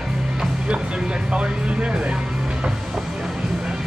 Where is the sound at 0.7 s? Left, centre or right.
Right.